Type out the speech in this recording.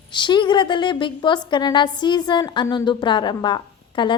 ಶೀಘ್ರದಲ್ಲೇ big boss Kannada season 11 ಪ್ರಾರಂಭ. Colour.